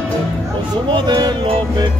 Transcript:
Con su modelo.